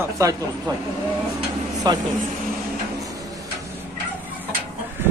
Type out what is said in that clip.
Tamam, sakin olun, sakin. Sakin olun.